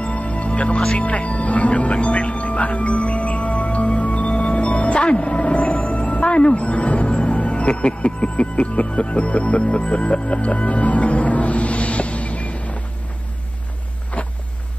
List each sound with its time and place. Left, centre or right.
0.0 s music: left
0.9 s speech: left
14.2 s a sound: left